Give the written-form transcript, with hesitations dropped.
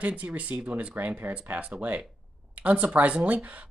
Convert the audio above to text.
He received when his grandparents passed away. Unsurprisingly,